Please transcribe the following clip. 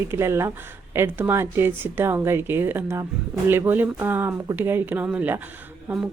കഴിക്കലെല്ലാം എടുത്ത് മാറ്റി വെച്ചിട്ട് അവൻ കഴിക്കുക. എന്താ ഉള്ളി പോലും അമ്മുക്കുട്ടി കഴിക്കണമെന്നില്ല.